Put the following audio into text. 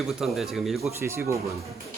부터인데 지금 7시 15분.